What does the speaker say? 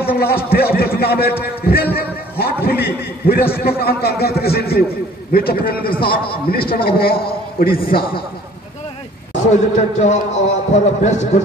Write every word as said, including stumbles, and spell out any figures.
The last day of the tournament, real heartfully we respect and congratulations to Mister Premendra Sir, Minister of Odisha. So elected uh, for the best.